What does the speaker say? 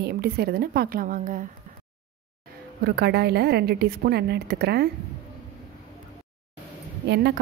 எப்படி செய்கிறதுன்னு பார்க்கலாம் வாங்க. ஒரு கடாயில் 2 டீஸ்பூன் எண்ணெய் எடுத்துக்கிறேன். எண்ணெய்.